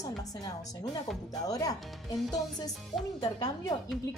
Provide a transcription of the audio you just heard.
Almacenados en una computadora, entonces un intercambio implica.